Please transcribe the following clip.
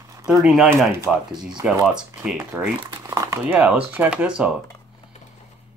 $39.95 because he's got lots of cake, right? So yeah, let's check this out.